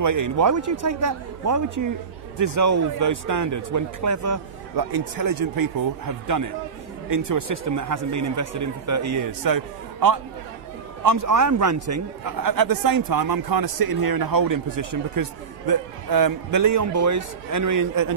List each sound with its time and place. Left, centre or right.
0.0 s speech: right
4.7 s speech: right
7.1 s speech: right
9.4 s a man's voice: right
11.1 s speech: right
12.3 s a man's voice: right